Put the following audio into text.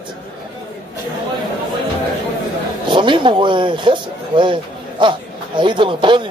לפעמים הוא רואה חסד, הוא רואה, האידל רפונים.